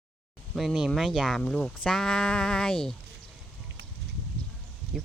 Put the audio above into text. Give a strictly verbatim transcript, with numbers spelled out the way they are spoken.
มื้อนี้มายามลูกชาย อยู่